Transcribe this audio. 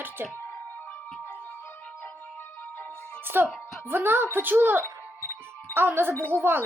Стоп! Вона почула. А, вона забугувала.